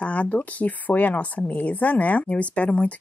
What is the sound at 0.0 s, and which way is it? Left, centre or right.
Speech, left.